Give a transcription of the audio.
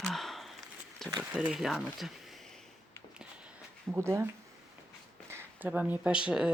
Треба переглянути. Буде. Треба мені перше.